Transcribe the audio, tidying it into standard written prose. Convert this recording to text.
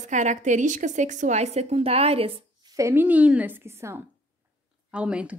Características sexuais secundárias femininas, que são aumento.